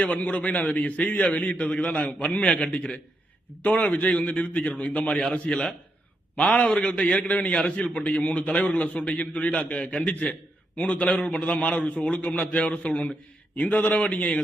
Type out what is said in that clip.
வன்கொடுமை நான் நீங்க செய்தியா வெளியிட்டதுக்கு தான் நான் வன்மையா கண்டிக்கிறேன். இதோட விஜய் வந்து நிறுத்திக்கிறணும் இந்த மாதிரி அரசியலை. மாணவர்கள்ட்ட ஏற்கனவே நீங்க அரசியல் பண்றீங்க, 3 தலைவர்களை சொல்றீங்கன்னு சொல்லி நான் கண்டிச்சேன். 3 தலைவர்கள் மட்டும் தான் மாணவர்கள் ஒழுக்கம்னா தேவை சொல்லணும்னு. இந்த தடவை நீங்க எங்க